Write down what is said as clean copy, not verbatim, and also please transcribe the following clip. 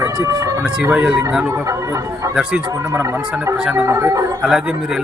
వచ్చి మన శివయ్య లింగాలు దర్శించుకుంటే మన మనసు అనేది ప్రశాంతంగా ఉంటుంది. అలాగే మీరు.